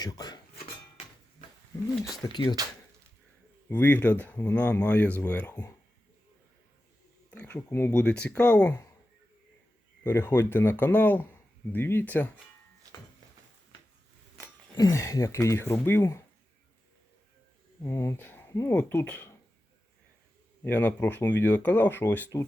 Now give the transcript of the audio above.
Ну, ось такий от вигляд вона має зверху. Так що, кому буде цікаво, переходьте на канал, дивіться, як я їх робив. От. Ну, от тут я на прошлому відео казав, що ось тут.